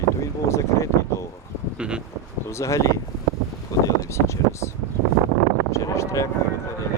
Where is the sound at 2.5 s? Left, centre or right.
Left.